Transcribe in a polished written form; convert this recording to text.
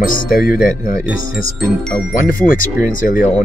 Must tell you that it has been a wonderful experience earlier on.